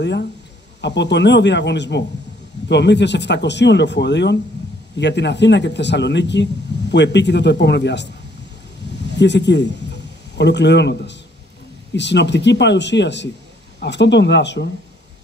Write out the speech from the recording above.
Από το νέο διαγωνισμό προμήθειας 700 λεωφορείων για την Αθήνα και τη Θεσσαλονίκη που επίκειται το επόμενο διάστημα. Κυρίες και κύριοι, ολοκληρώνοντας, η συνοπτική παρουσίαση αυτών των δράσεων.